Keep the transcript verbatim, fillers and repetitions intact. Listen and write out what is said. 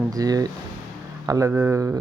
அல்லது.